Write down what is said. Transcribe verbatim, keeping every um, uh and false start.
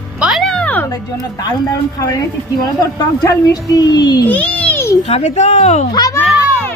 বলো। আমাদের জন্য দারুণ দারুণ খাবার এনেছি, কি বলো তো, টক ঝাল মিষ্টি খাবে তো? খাবো।